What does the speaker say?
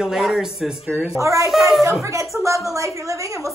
You later, sisters. All right, guys, don't forget to love the life you're living, and we'll